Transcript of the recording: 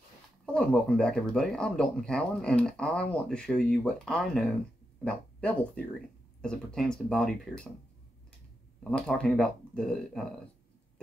Hello and welcome back, everybody. I'm Dalton Cowan, and I want to show you what I know about bevel theory as it pertains to body piercing. I'm not talking about the